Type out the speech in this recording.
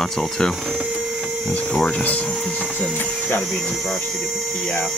Console too. It's gorgeous. It's got to be in reverse to get the key out.